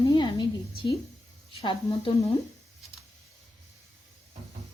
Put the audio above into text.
আমি দিচ্ছি স্বাদ মতো নুন।